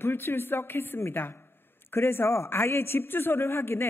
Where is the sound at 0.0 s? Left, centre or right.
Left.